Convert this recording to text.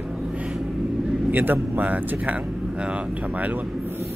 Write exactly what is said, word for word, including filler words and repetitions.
Yên tâm mà check hãng à, thoải mái luôn.